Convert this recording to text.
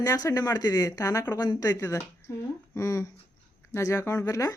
ಯಾಕೆ ಸೊನ್ನೆ ಮಾಡ್ತಿದ್ದಿ? ತಾನ ಕಡ್ಕೊಂಡು ನಿಂತೈತಿದ. ನಾ ಜಳಕ ಮಾಡಿ ಬರ್ಲ.